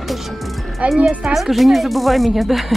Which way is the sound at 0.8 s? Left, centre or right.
Right.